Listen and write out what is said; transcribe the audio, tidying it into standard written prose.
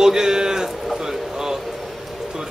Og Tor.